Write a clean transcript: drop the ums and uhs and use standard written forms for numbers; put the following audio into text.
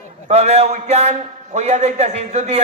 তবে উইটান হইয়া যাইতাছি যদি।